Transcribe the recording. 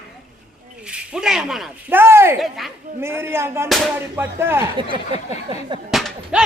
புட்டையம்மா. டேய், மீறி என் கண்ணு முன்னாடி பட்ட.